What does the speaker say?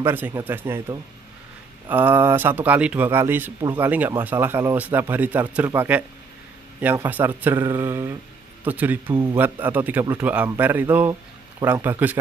Ampere sih ngecasnya itu. Satu kali, dua kali, 10 kali nggak masalah. Kalau setiap hari charger pakai yang fast charger 7000 watt atau 32 ampere itu kurang bagus.